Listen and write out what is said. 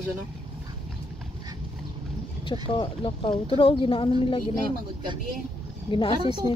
Tsaka lakaw. Pero ginaano nila, gina-assist nila.